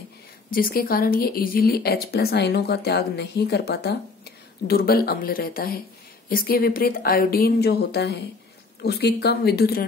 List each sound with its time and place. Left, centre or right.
0.5 s speech: left